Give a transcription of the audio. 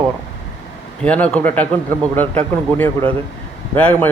வரும். ஏன்னா கூப்பிட்டா டக்குன்னு திரும்பக்கூடாது, டக்குன்னு குனியக்கூடாது, வேகமாக.